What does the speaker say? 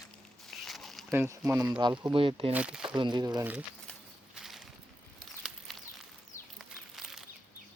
Friends, మనం రాల్పోబోయే తేనె అయితే ఇక్కడ ఉంది చూడండి.